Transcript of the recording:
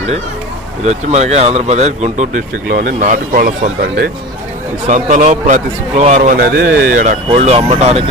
ఇది వచ్చి మనకి ఆంధ్రప్రదేశ్ గుంటూరు డిస్టిక్లోని నాటుకోళ్ల సంత అండి. ఈ సంతలో ప్రతి శుక్రవారం అనేది ఇక్కడ కోళ్ళు అమ్మటానికి.